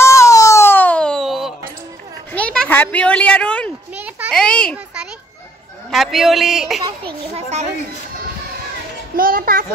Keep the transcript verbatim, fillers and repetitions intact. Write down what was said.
मेरे पास हैप्पी होली अरुण। मेरे पास ए हैप्पी होली। मेरे पास मेरे पास।